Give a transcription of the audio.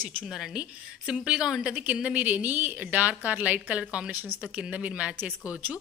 ఇచ్చున్నారండి. సింపుల్గా ఉంటుంది. కింద మీరు any dark or light colour కాంబినేషన్స్తో కింద మీరు మ్యాచ్ చేసుకోవచ్చు.